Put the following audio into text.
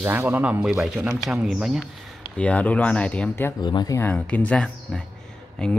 Giá của nó là 17.500.000 bác nhé. Thì đôi loa này thì em test gửi mang khách hàng ở Kiên Giang này, anh.